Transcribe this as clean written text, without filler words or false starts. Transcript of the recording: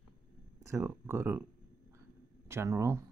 So go to general.